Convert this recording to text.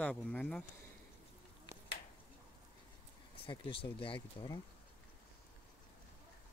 Από μένα. Θα κλείσω το βιντεάκι τώρα.